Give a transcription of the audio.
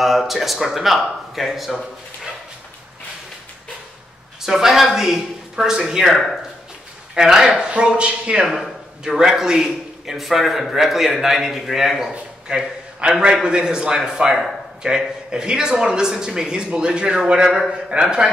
To escort them out. Okay, so if I have the person here and I approach him directly in front of him, directly at a 90-degree angle, okay, I'm right within his line of fire, okay? If he doesn't want to listen to me and he's belligerent or whatever, and I'm trying